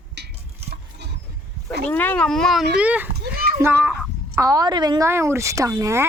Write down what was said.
பார்த்தீங்கன்னா எங்கள் அம்மா வந்து நான் 6 வெங்காயம் உரிச்சிட்டாங்க.